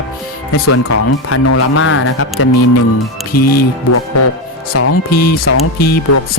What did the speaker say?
ในส่วนของพาโนรามานะครับจะมี 1P บวก6 2P 2P บวก